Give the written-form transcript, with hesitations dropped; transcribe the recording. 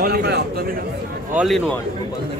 All in one.